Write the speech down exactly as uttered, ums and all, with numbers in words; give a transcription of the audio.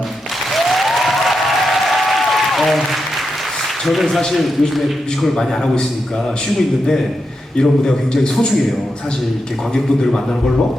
어, 저는 사실 요즘에 뮤지컬을 많이 안 하고 있으니까 쉬고 있는데 이런 무대가 굉장히 소중해요. 사실 이렇게 관객분들을 만나는 걸 너무.